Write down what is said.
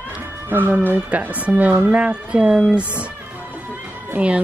And then we've got some little napkins and